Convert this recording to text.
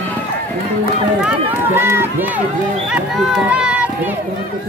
Jadi 22-24 dengan.